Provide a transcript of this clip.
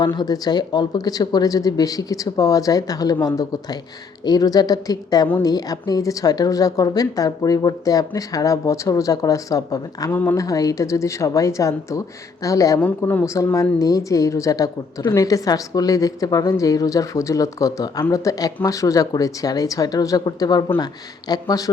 হতে চাই, অল্প কিছু করে যদি বেশি কিছু পাওয়া যায় তাহলে মন্দ কোথায়? এই রোজাটা ঠিক তেমনই, আপনি এই যে 6টা রোজা করবেন তার পরিবর্তে আপনি সারা বছর রোজা করার সওয়াব পাবেন। আমার মনে হয় এটা যদি সবাই জানতো তাহলে এমন কোনো মুসলমান নেই যে এই রোজাটা করতো। নেটে সার্চ করলেই দেখতে পারবেন যে এই রোজার ফজিলত কত। আমরা তো এক মাস রোজা করেছি, আর এই 6টা রোজা করতে পারবো না? এক মাস।